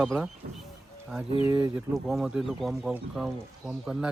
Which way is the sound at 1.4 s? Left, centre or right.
Centre.